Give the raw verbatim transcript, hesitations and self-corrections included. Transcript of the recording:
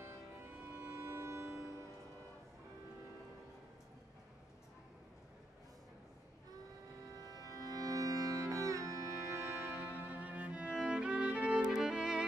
(no speech)